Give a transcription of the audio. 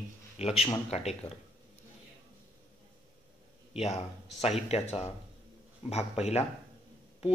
लक्ष्मण काटेकर या साहित्याचा भाग पहिला.